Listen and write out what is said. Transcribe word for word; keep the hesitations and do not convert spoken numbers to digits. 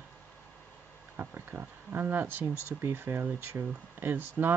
apricot, and that seems to be fairly true. It's not.